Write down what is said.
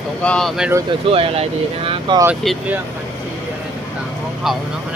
ผมก็ไม่รู้จะช่วยอะไรดีนะฮะก็คิดเรื่องบัญชีอะไรต่างๆของเขาเนาะ